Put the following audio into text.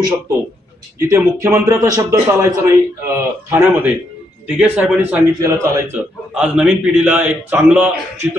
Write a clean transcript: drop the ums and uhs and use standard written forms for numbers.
शकतो. जिथे मुख्यमंत्र्याचा शब्द चालायचा नाही ठाण्यामध्ये, दिघे साहेबांनी सांगितलेलं चालायचं. आज नवीन पिढीला एक चांगला चित्र.